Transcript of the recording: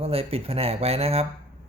ก็เลยปิดแผนกไปนะครับ